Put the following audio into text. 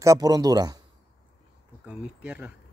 Acá por Honduras? Porque mis tierras.